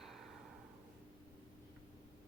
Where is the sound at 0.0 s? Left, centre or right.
Centre.